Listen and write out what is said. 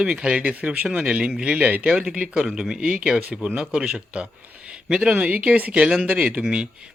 तुम्ही खाली डिस्क्रिप्शनमध्ये लिंक दिलेली आहे, त्यावरती क्लिक करून तुम्ही eKYC पूर्ण करू शकता. मित्रांनो, eKYC केल्यानंतरही तुम्ही